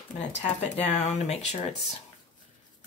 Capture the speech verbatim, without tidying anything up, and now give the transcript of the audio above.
I'm gonna tap it down to make sure it's